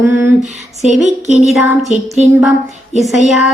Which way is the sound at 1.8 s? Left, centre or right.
Right.